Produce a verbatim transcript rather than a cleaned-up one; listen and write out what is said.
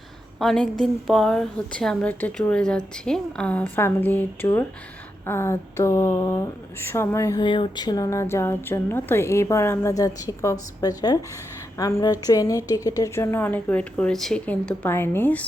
অনেক দিন পর হচ্ছে আমরা একটা ট্যুরে যাচ্ছি, ফ্যামিলি ট্যুর। তো সময় হয়ে উঠছিল না যাওয়ার জন্য। তো এবার আমরা যাচ্ছি কক্সবাজার। আমরা ট্রেনের টিকিটের জন্য অনেক ওয়েট করেছি কিন্তু পাইনি।